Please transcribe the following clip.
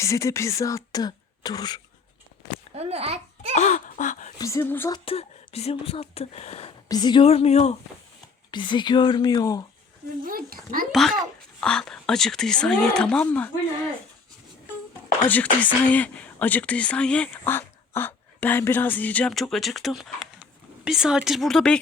Bize de pizza attı. Dur. Onu attı. Aa, bize muz attı. Bize muz attı. Bizi görmüyor. Bizi görmüyor. Bak al, acıktıysan ye, tamam mı? Acıktıysan ye. Acıktıysan ye. Al al. Ben biraz yiyeceğim, çok acıktım. Bir saattir burada.